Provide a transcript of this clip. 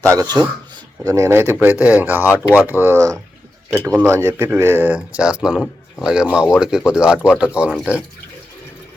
తాగొచ్చు. ఇక నేనైతే ఇప్పుడైతే ఇంకా హాట్ వాటర్ పెట్టుకుందాం అని చెప్పి చేస్తున్నాను. అలాగే మా వాడికి కొద్దిగా హాట్ వాటర్ కావాలంటే.